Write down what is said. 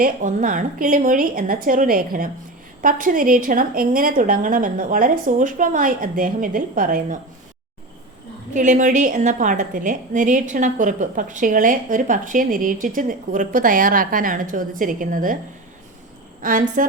ഒന്നാണ് കിളിമൊഴി എന്ന ചെറുലേഖനം. പക്ഷി നിരീക്ഷണം എങ്ങനെ തുടങ്ങണമെന്ന് വളരെ സൂക്ഷ്മമായി അദ്ദേഹം ഇതിൽ പറയുന്നു. കിളിമൊഴി എന്ന പാഠത്തിലെ നിരീക്ഷണക്കുറിപ്പ്, ഒരു പക്ഷിയെ നിരീക്ഷിച്ച് കുറിപ്പ് തയ്യാറാക്കാനാണ് ചോദിച്ചിരിക്കുന്നത്. ആൻസർ.